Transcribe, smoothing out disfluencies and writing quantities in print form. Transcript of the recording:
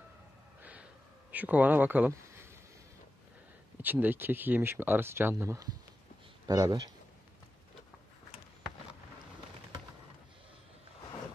Şu kovana bakalım. İçinde keki yemiş mi? Arısı canlı mı? Beraber.